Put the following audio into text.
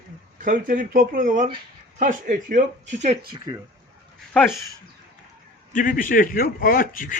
Kaliteli bir toprağı var. Taş ekiyor, çiçek çıkıyor. Taş gibi bir şey ekiyor, ağaç çıkıyor.